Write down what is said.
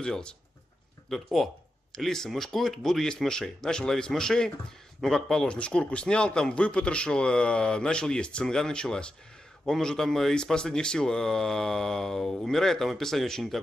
Делать? Тут, о, лисы мышкуют, буду есть мышей. Начал ловить мышей, ну, как положено, шкурку снял, там, выпотрошил, начал есть. Цинга началась. Он уже там из последних сил умирает, там описание очень